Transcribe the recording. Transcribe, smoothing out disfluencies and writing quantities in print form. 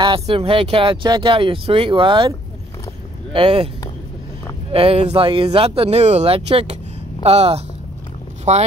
Asked him, hey, can I check out your sweet ride? Yeah. And it's like, is that the new electric?